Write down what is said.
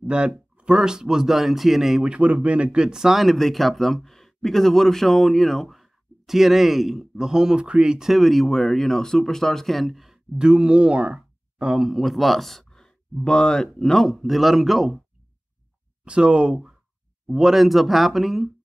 That first was done in TNA, which would have been a good sign if they kept them, because it would have shown, TNA, the home of creativity, where, superstars can do more with less. But no, they let him go. So what ends up happening?